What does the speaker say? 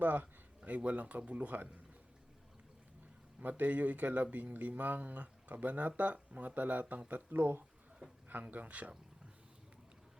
Ay walang kabuluhan. Mateo 15 Kabanata, mga talatang 3 hanggang 9.